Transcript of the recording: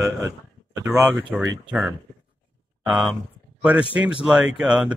a derogatory term. But it seems like the